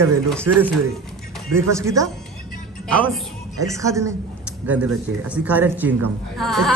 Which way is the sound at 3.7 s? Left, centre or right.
Centre.